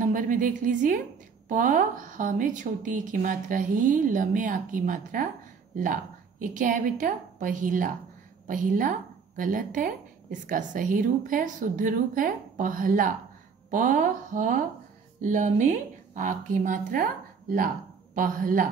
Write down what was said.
Number में देख लीजिए, प ह में छोटी की मात्रा ही, ल में आ की मात्रा ला। ये क्या है बेटा? पहला। पहला गलत है, इसका सही रूप है, शुद्ध रूप है पहला। प ह ल में आ की मात्रा ला, पहला।